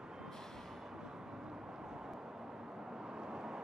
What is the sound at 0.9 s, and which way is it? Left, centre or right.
Vehicle, centre.